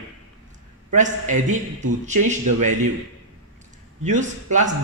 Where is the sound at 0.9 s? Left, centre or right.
Right.